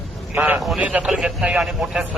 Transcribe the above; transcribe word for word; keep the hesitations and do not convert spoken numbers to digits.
इथे कोणी दखल घेत नाही आणि मोठ्या.